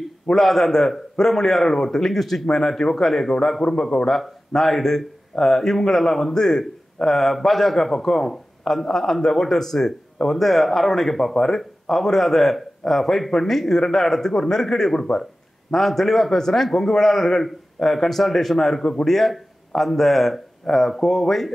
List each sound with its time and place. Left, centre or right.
0.3 s a man's voice: centre
4.6 s a man's voice: centre